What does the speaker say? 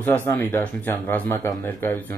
Ռուսաստանի Դաշնության ռազմական ներկայությունը։